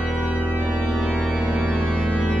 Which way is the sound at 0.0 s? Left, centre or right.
Right.